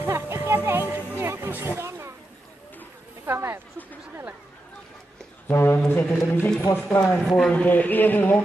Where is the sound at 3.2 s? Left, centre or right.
Right.